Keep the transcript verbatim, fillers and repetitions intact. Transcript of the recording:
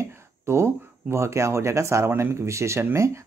तो वह क्या हो जाएगा, सार्वनामिक विशेषण में।